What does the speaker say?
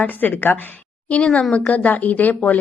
എടുക്കാം. ഇനി നമുക്ക് ഇതേപോലെ.